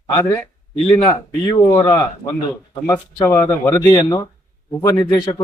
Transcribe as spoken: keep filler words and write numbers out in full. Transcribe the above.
ಆದರೆ ಇಲ್ಲಿನ ಬಿ ಅವರ ಒಂದು ಸಮಕ್ಷವಾದ ವರದಿಯನ್ನು ಉಪನಿರ್ದೇಶಕರು.